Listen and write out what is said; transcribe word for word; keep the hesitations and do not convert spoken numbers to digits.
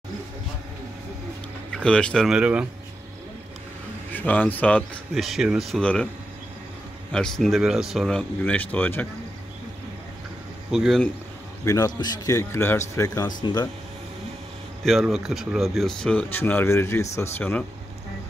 Arkadaşlar merhaba. Şu an saat beş yirmi suları. Mersin'de biraz sonra güneş doğacak. Bugün bin altmış iki kilohertz frekansında Diyarbakır Radyosu Çınar Verici İstasyonu.